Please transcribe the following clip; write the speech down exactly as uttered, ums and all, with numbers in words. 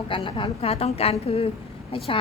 กันนะคะ ลูกค้าต้องการคือให้ชา